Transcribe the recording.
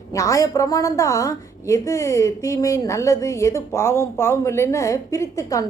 நியாயப்பிரமாணம் தான் எது தீமை நல்லது, எது பாவம் பாவம் இல்லைன்னு பிரித்து.